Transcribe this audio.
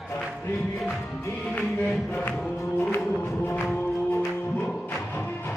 తండ్రివి నీవే ప్రభు.